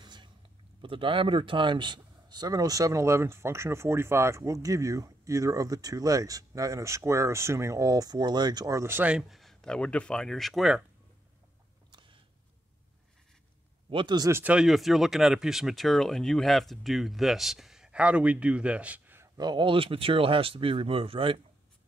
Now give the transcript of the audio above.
But the diameter times 70711 function of 45 will give you either of the two legs. Now in a square, assuming all four legs are the same, that would define your square. What does this tell you if you're looking at a piece of material and you have to do this? How do we do this? Well, all this material has to be removed, right?